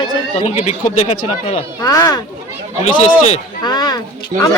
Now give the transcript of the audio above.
তখন কি বিক্ষোভ দেখাচ্ছেন আপনারা? হ্যাঁ। পুলিশ এসছে? হ্যাঁ। আমরা।